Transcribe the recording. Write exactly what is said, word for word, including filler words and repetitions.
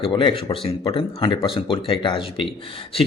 বলে একশো percent important, hundred percent পরীক্ষা এটা আসবেই।